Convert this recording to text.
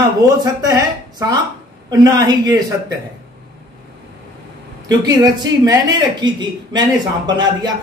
वो सत्य है सांप, ना ही ये सत्य है, क्योंकि रस्सी मैंने रखी थी, मैंने सांप बना दिया।